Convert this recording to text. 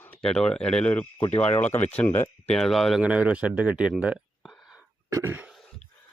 ഇടയിലൊരു കുട്ടി വാഴകളൊക്കെ വെച്ചിട്ടുണ്ട്. പിന്നെ അതുപോലെ ഇങ്ങനെ ഒരു ഷെഡ് കെട്ടിയിട്ടുണ്ട്.